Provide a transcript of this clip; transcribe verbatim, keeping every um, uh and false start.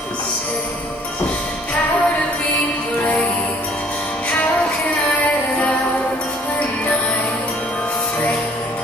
How to be brave? How can I love when I'm afraid?